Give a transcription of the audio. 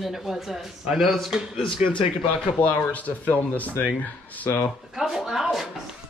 Than it was us. I know this is going to take about a couple hours to film this thing, so. A couple hours?